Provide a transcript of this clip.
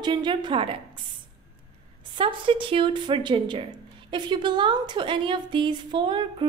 Ginger products. Substitute for ginger. If you belong to any of these four groups,